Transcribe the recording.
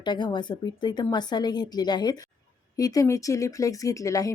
गव्हाचं पीठ. तर इथं मसाले घेतलेले आहेत. इथे मी चिली फ्लेक्स घेतलेला आहे.